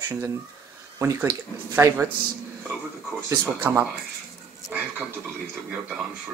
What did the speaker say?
And when you click favorites, this will come up. I have come to believe that we are bound for.